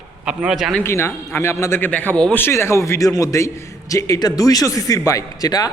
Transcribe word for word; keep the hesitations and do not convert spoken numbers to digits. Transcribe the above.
আপনারা জানেন কি না, আমি আপনাদেরকে দেখাবো, অবশ্যই দেখাবো ভিডিওর মধ্যেই, যে এটা দুইশো সিসির বাইক, যেটা।